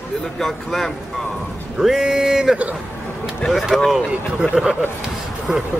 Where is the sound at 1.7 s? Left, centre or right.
Centre.